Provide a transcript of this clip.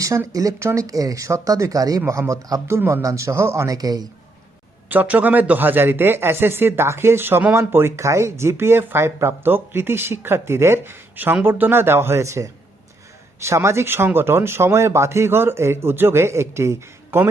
Vision electronic এর স্বত্বাধিকারী মোহাম্মদ আব্দুল মন্নান সহ অনেকেই। চট্টগ্রামের দোহাজারীতে এসএসসি দাখিল সমমান পরীক্ষায় জিপিএ 5 প্রাপ্ত কৃতি শিক্ষার্থীদের সংবর্ধনা দেওয়া হয়েছে। সামাজিক সংগঠন সময়ের বাতিঘর এর উদ্যোগে একটি।